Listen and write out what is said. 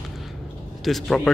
तो इस प्रॉपर्टी।